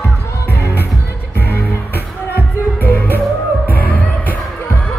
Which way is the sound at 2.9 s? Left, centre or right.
Left.